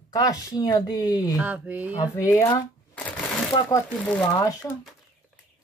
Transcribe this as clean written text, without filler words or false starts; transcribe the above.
Caixinha de aveia, um pacote de bolacha.